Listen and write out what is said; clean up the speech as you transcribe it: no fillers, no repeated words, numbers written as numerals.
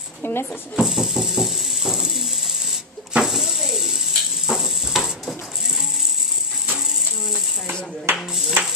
I want to try something.